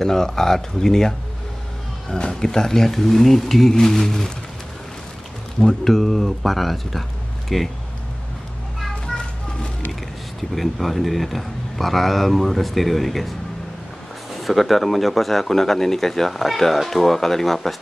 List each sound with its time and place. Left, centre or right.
0.0 s speech: centre
5.6 s speech: centre
9.0 s children playing: centre
10.5 s speech: centre
14.4 s speech: centre